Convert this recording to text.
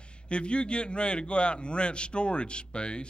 If you're getting ready to go out and rent storage space,